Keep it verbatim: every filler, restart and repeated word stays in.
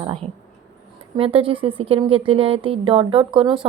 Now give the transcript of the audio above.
आहे. मी आता जी C C cream घेतलेली आहे ती डॉट डॉट करून.